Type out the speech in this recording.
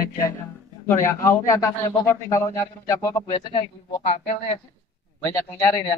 Bogor ya, Aurea tanahnya Bogor nih. Kalau nyari rujak bobok biasanya ibu-ibu hamil nih banyak yang nyari nih.